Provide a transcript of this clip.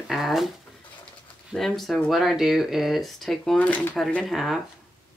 Add them. So what I do is take one and cut it in half.